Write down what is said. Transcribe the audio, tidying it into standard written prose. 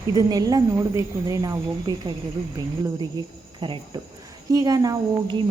ಇದನ್ನೆಲ್ಲ ನೋಡಬೇಕು ಅಂದರೆ ನಾವು ಹೋಗಬೇಕಾಗಿರೋದು ಬೆಂಗಳೂರಿಗೆ ಕರೆಕ್ಟು. ಈಗ ನಾವು ಹೋಗಿ.